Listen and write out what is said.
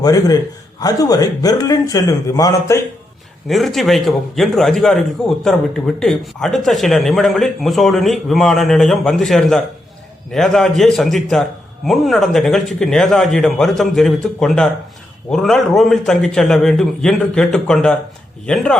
வருகிறேன். அதுவரை பெர்லின் செல்லும் விமானத்தை நிறுத்தி வைக்கவும் என்று அதிகாரிகளுக்கு உத்தரவிட்டுவிட்டு அடுத்த சில நிமிடங்களில் முசோலினி விமான நிலையம் வந்து சேர்ந்தார். நேதாஜியை சந்தித்தார். முன் நடந்த நிகழ்ச்சிக்கு நேதாஜியிடம் வருத்தம் தெரிவித்துக் கொண்டார். ஒரு நாள் ரோமில் தங்கிச் செல்ல வேண்டும் என்று கேட்டுக்கொண்டார். என்றால்.